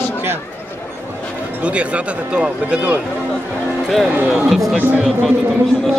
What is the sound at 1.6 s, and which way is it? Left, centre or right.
Speech, right.